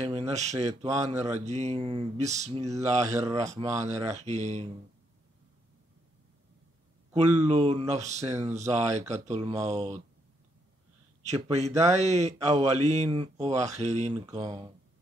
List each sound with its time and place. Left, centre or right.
0.3 s speech: right
0.8 s speech: centre
1.3 s speech: right
3.2 s speech: centre
4.0 s speech: right
7.2 s speech: right
8.2 s speech: centre
9.1 s speech: right
11.2 s speech: right